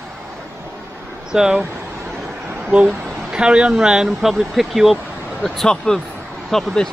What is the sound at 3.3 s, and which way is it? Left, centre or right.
Speech, centre.